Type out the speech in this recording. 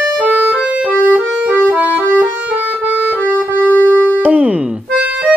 1.